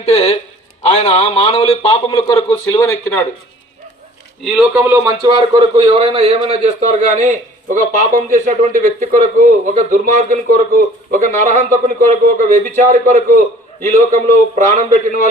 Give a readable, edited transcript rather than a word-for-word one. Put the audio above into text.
అంటే ఆయన మానవుని పాపముల కొరకు సిలువనెక్కినాడు. ఈ లోకంలో మంచివారి కొరకు ఎవరైనా ఏమైనా చేస్తారు కానీ ఒక పాపం చేసినటువంటి వ్యక్తి కొరకు, ఒక దుర్మార్గుని కొరకు, ఒక నరహంతకుని కొరకు, ఒక వ్యభిచారి కొరకు ఈ లోకంలో ప్రాణం పెట్టిన వాళ్ళు.